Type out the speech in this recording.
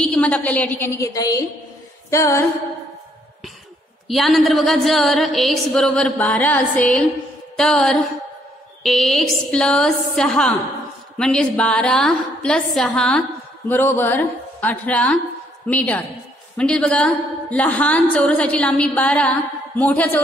ही किंमत आपल्याला या ठिकाणी घेता येईल. तर यानंतर बघा, जर x बरोबर 12 असेल तर x plus 6 म्हणजेच 12 प्लस 6 बरोबर 18 मीटर. म्हणजेच बघा, लहान चौरसाची लांबी 12, मोठ्या.